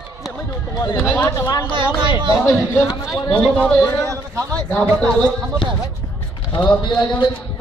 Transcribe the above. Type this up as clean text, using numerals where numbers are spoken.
ไม่ดูตัวเลย ตะวัน มองไม่เห็นครับมองไม่เห็นครับหน้าประตูครับ มีอะไรกัน